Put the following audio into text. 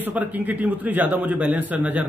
Super king की team उतनी ज्यादा मुझे बैलेंस नजर।